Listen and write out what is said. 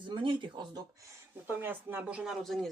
Mniej tych ozdób. Natomiast na Boże Narodzenie.